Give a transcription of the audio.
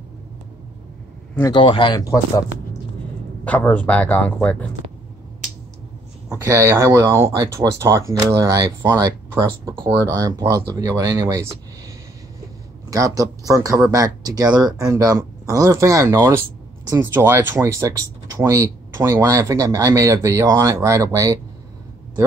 I'm gonna go ahead and put the covers back on quick. Okay, I was talking earlier and I thought I pressed record. I paused the video, but anyways, got the front cover back together. And another thing I've noticed since July 26th, 2021, I think I made a video on it right away. There